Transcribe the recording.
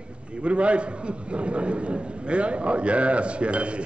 He would write. May I? Oh, yes, yes.